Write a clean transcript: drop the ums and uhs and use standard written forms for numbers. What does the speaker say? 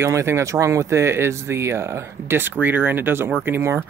The only thing that's wrong with it is the disc reader, and it doesn't work anymore.